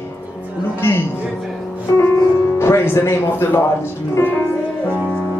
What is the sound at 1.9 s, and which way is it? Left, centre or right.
Speech, left.